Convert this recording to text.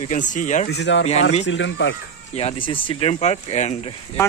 You can see here. This is our park, behind me. Children park. Yeah, this is children park and.